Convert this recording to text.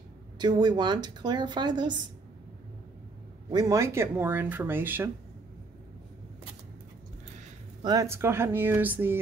Do we want to clarify this? We might get more information. Let's go ahead and use the